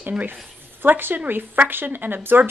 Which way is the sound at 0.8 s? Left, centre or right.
Right.